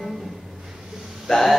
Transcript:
แต่